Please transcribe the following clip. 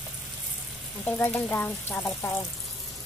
Until golden brown, saka baliktarin.